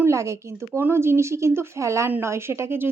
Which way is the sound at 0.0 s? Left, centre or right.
Right.